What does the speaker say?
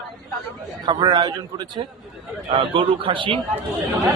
খাবারের আয়োজন করেছে, গরু খাসি।